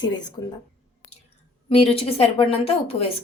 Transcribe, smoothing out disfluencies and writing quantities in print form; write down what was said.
వేసుకుందాం. మీ రుచికి సరిపడినంత ఉప్పు వేసుకుందాం.